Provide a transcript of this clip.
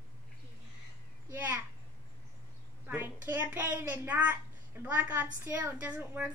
Yeah. My campaign and not in Black Ops 2, it doesn't work.